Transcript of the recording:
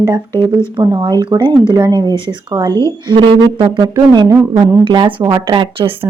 1.5 table spoon oil కూడా ఇందులోనే వేసేసుకోవాలి. గ్రేవీకి తగ్గట్టు నేను 1 glass water add చేస్తున్నాను.